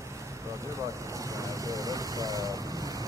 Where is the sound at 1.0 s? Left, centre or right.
Right.